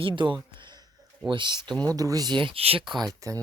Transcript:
Відео. Ось, тому, друзі, чекайте.